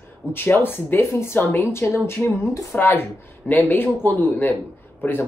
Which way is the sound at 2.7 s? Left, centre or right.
Left.